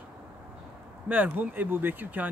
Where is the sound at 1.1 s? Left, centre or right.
Right.